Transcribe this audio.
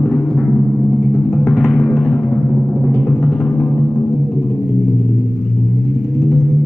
(no speech)